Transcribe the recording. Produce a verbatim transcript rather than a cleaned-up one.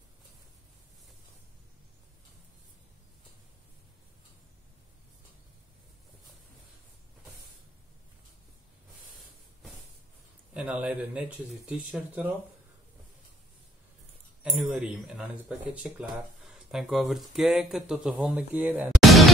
En dan leg je netjes je t-shirt erop. En uw riem. En dan is het pakketje klaar. Dank u wel voor het kijken. Tot de volgende keer. En...